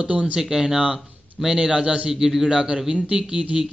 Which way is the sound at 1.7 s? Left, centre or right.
Right.